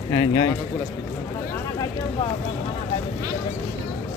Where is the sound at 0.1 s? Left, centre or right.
Centre.